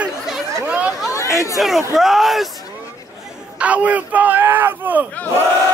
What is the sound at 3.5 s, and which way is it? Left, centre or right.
Speech, centre.